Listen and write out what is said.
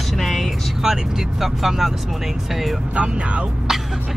Sinead, she can't even do the thumbnail this morning, so thumbnail.